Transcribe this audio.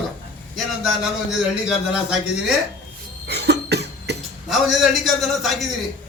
ಏನಂತ, ನಾನು ಒಂದು ಜೊತೆ ಹಳ್ಳಿಕಾರ್ ದನ ಸಾಕಿದ್ದೀನಿ, ನಾವು ಒಂದು ಜೊತೆ ಹಳ್ಳಿಕಾರ್ ದನ ಸಾಕಿದ್ದೀನಿ.